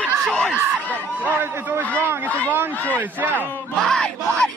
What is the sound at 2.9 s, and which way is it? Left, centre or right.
Speech, right.